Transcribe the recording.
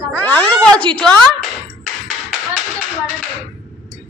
আমি তো বলছি চ।